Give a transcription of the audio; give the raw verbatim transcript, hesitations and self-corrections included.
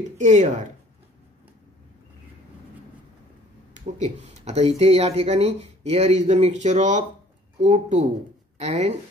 Air. Okay, आता इथे या ठिकाणी air is the mixture of O two and.